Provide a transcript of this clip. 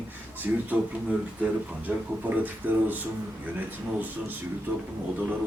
Sivil toplum örgütleri, pancar kooperatifleri olsun, yönetim olsun, sivil toplum odaları.